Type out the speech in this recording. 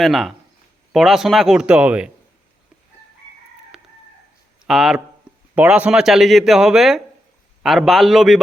না, পড়াশোনা করতে হবে। আর পড়াশোনা চালিয়ে যেতে হবে। আর বাল্য বিবাহ।